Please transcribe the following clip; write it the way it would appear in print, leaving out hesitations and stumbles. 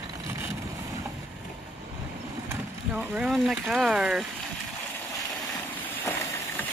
Don't ruin the car.